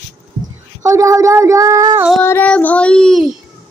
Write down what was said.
हो जा हो जा हो जा। अरे भाई।